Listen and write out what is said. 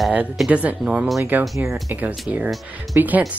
Bed. It doesn't normally go here, it goes here, but you can't